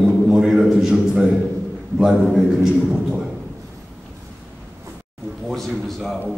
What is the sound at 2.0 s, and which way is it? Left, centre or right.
A man's voice, centre.